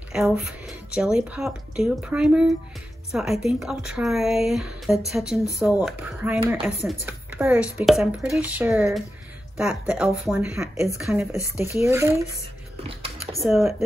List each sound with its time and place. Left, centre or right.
0.9 s speech: centre
12.8 s typing: right
13.4 s speech: centre